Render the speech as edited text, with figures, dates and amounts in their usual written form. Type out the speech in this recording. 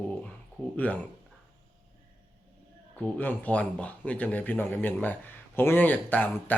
ครูเอื้อง ครูเอื้องพรบ่หรือจังไดพี่น้องก็เม่นมา ผมก็ยังอยากตาม